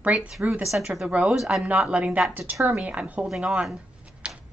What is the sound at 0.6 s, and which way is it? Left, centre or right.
Speech, centre.